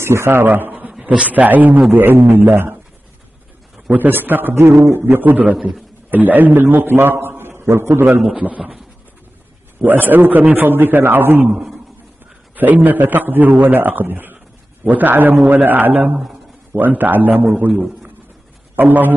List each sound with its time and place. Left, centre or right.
0.0 s a man's voice: right
0.5 s a sound: right
1.0 s a man's voice: right
2.0 s speech: right
3.9 s a man's voice: right
4.6 s a man's voice: right
5.2 s a man's voice: right
8.4 s a man's voice: right
9.8 s a man's voice: right
11.5 s a man's voice: centre
12.5 s a man's voice: right
18.8 s a man's voice: right